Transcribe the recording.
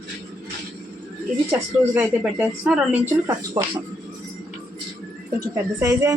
ఇది చెస్ట్ లూజ్గా అయితే పెట్టేసిన 2 ఇంచులు ఖర్చు కోసం. కొంచెం పెద్ద సైజే.